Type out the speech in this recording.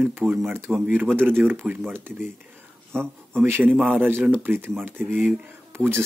ಪೂಜೆ ಮಾಡ್ತೀವಿ, ಒಮ್ಮೆ ವೀರಭದ್ರ ದೇವ್ರ ಪೂಜೆ ಮಾಡ್ತೀವಿ, ಒಮ್ಮೆ ಶನಿ ಮಹಾರಾಜರನ್ನು ಪ್ರೀತಿ ಮಾಡ್ತೀವಿ, ಪೂಜಿಸ್ತೀವಿ.